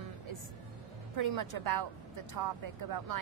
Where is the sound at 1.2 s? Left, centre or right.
Right.